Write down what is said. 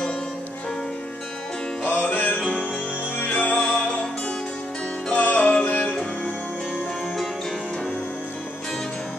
Hallelujah, hallelujah.